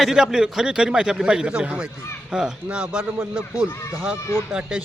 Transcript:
माहिती द्या आपली, खरी खरी माहिती आपली पाहिजे आपली. सांगतो माहिती. नाबार्डमधनं फुल 10 कोट 88.